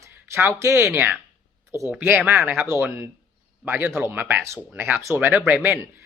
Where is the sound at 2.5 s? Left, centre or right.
Right.